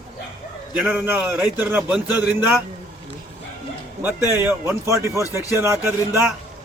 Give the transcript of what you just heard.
ಜನರನ್ನ, ರೈತರನ್ನ ಬಂಧಿಸೋದ್ರಿಂದ ಮತ್ತೆ 144 ಸೆಕ್ಷನ್ ಹಾಕೋದ್ರಿಂದ.